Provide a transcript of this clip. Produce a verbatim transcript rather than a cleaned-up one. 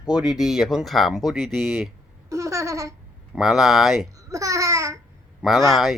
พูดดีๆ อย่าเพิ่งขำพูดดีๆ หมาลาย หมาลาย